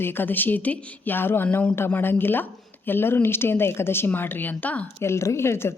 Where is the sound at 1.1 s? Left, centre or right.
Left.